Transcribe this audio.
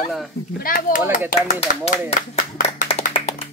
Hola. Bravo. Hola, ¿qué tal, mis amores?